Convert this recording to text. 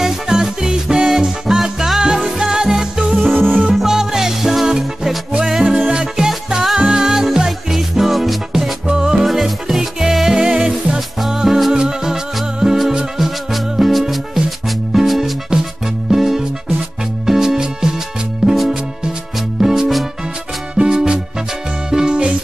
Estás triste a causa de tu pobreza, recuerda que estando en Cristo mejores riquezas hay. En